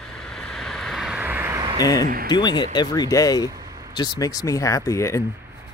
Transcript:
And doing it every day just makes me happy. And